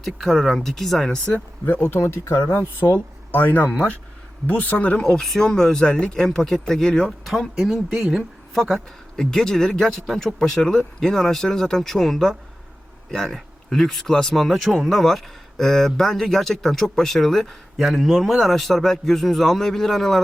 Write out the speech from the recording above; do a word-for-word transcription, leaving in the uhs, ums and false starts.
Kararan dikiz aynası ve otomatik kararan sol aynam var. Bu sanırım opsiyon bir özellik. M paketle geliyor. Tam emin değilim. Fakat geceleri gerçekten çok başarılı. Yeni araçların zaten çoğunda, yani lüks klasmanda çoğunda var. Ee, bence gerçekten çok başarılı. Yani normal araçlar belki gözünüzü almayabilir aynalarda.